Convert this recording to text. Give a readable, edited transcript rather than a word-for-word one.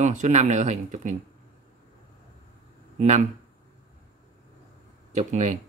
Đúng không? Số 5 này ở hình chục nghìn. 5 chục nghìn.